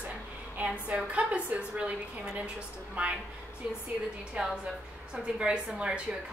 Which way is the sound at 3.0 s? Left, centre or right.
Right.